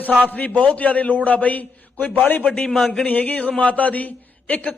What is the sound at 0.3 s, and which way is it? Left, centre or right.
A man's voice, left.